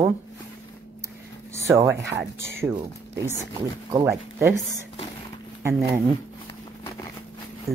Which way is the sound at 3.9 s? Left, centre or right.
Centre.